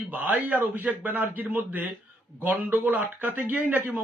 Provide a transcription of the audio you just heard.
ভাই আর অভিষেক ব্যানার্জির মধ্যে গন্ডগোল আটকাতে গিয়েই নাকি।